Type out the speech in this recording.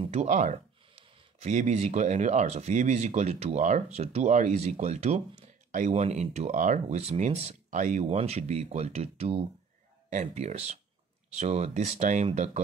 Into R. VAB is equal to R. So VAB is equal to 2R. So 2R is equal to I1 into R, which means I1 should be equal to 2 amperes. So this time the